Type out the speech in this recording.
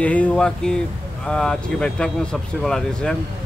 यही हुआ कि आज की बैठक में सबसे बड़ा डिसीजन।